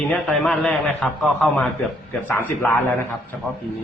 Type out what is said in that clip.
นี้ไตรมาสแรกนะครับ ก็เข้ามาเกือบเกือบ30 ล้านแล้วนะครับ เฉพาะปีนี้